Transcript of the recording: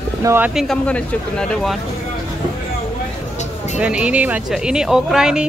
No, I think I'm gonna choose another one. Dan ini macam ini okra ini.